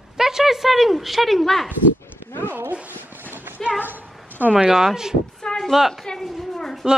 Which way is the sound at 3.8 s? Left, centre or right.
Right.